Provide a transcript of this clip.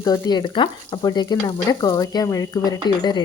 തോത്തിയെടുക്കാം. അപ്പോഴത്തേക്കും നമ്മുടെ കോവയ്ക്ക മെഴുക്ക് പുരട്ടി ഇവിടെ.